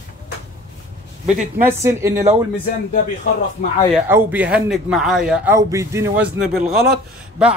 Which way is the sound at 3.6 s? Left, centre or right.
Left.